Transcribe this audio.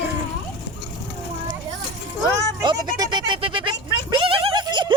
Oh, pip, pip, pip, pip, pip, pip, pip.